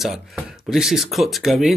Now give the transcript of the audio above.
On. But this is cut to go in.